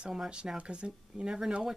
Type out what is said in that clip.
So much now because you never know what